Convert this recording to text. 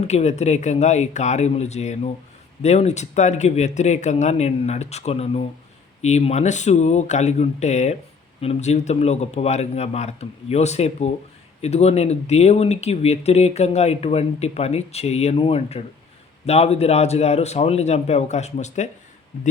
వ్యతిరేకంగా ఈ కార్యములు చేయను, దేవుని చిత్తానికి వ్యతిరేకంగా నేను నడుచుకొనను. ఈ మనసు కలిగి ఉంటే మనం జీవితంలో గొప్పవారంగా మారుతాం. యోసేపు ఇదిగో నేను దేవునికి వ్యతిరేకంగా ఇటువంటి పని చెయ్యను అంటాడు. దావీదు రాజుగారు సౌలుని చంపే అవకాశం వస్తే.